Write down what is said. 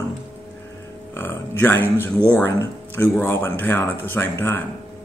James and Warren, who were all in town at the same time.